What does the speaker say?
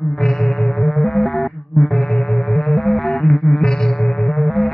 (no speech)